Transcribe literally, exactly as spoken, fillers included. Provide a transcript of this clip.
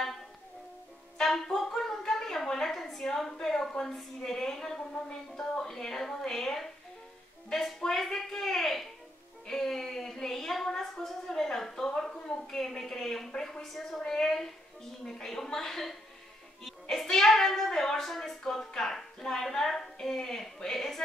Tampoco nunca me llamó la atención, pero consideré en algún momento leer algo de él. Después de que eh, leí algunas cosas sobre el autor, como que me creé un prejuicio sobre él y me cayó mal. Y estoy hablando de Orson Scott Card. La verdad, eh, es